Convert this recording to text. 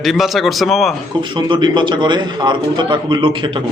ডিম বাচ্চা করছে মামা? খুব সুন্দর ডিম বাচ্চা করে, আর কবুতরটা খুবই লক্ষ্মী একটা।